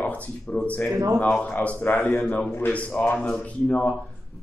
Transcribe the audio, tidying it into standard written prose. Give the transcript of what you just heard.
80% nach Australien, nach USA, nach China.